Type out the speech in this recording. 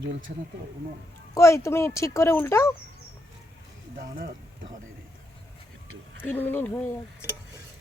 জ্বলছে না তো কোনো। কই, তুমি ঠিক করে উল্টাও। দাঁড়া, ধরে একটু। 3 মিনিট হয়ে যাচ্ছে।